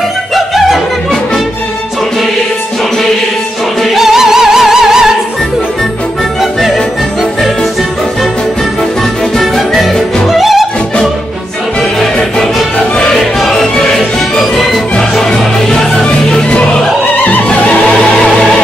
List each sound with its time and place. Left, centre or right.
3.8 s music: centre
9.4 s music: centre
12.0 s music: centre
17.2 s music: left
17.5 s music: left